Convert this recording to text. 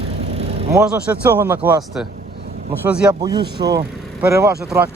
Можна ще цього накласти. Ну щось я боюсь, що переважить трактор.